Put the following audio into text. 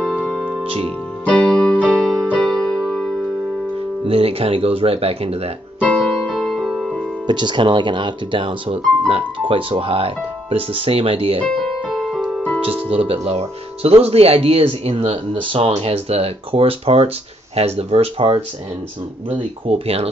G. And then it kind of goes right back into that. But just kind of like an octave down, so not quite so high. But it's the same idea, just a little bit lower. So those are the ideas in the song. Has the chorus parts, has the verse parts, and some really cool piano.